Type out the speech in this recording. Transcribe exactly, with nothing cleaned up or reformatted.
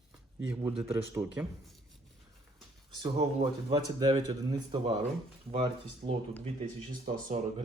Їх буде три штуки. Всього в лоті двадцять дев'ять одиниць товару. Вартість лоту дві тисячі сто сорок.